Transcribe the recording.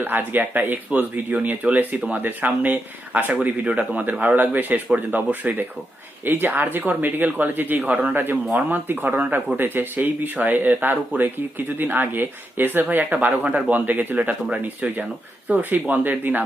আজকে একটা expose video নিয়ে চলে এসেছি তোমাদের সামনে। আশা করি ভিডিওটা তোমাদের ভালো লাগবে, শেষ পর্যন্ত অবশ্যই দেখো। এই যে আরজিকর মেডিকেল কলেজে যে ঘটনাটা, যে মর্মান্তিক ঘটনাটা ঘটেছে, সেই বিষয়ে তার উপরে কিছুদিন আগে এসএফআই একটা 12 ঘন্টার বন্ধ রেখেছিল, এটা তোমরা নিশ্চয়ই জানো। তো সেই বন্ধের দিন